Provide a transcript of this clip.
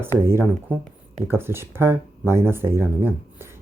값을 a라 놓고 이 값을 18 마이너스 a라 놓으면.